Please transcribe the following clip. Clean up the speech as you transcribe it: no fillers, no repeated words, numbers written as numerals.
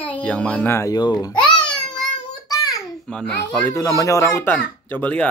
Yang mana? Ayo. Yang orang hutan. Mana? Kalau itu namanya orang hutan. Coba lihat.